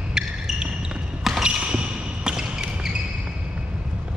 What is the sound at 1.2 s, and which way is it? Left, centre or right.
Basketball bounce, centre.